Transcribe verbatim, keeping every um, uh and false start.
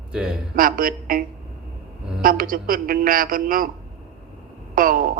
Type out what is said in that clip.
เจ้ มาเบิดนะ อื มาเบิดทุกคนเพิ่นว่าเพิ่นมา เว้า